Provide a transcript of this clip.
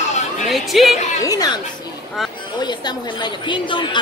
Mechi y Nancy. Hoy estamos en Magic Kingdom.